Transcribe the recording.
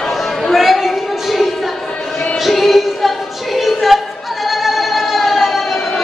Praise you, Jesus. Jesus, Jesus.